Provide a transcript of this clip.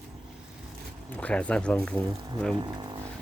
ขาสั่งสองถุง